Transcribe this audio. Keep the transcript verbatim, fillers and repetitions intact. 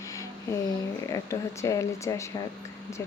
এই একটা হচ্ছে এলিচা শাক।